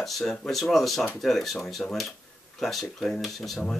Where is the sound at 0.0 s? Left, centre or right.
Centre.